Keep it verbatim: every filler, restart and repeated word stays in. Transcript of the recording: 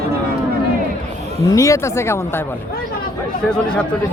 নিয়ত আছে কেমন তাই বলে? ছেচল্লিশ সাতচল্লিশ।